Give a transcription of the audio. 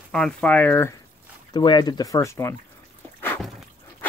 on fire the way I did the first one.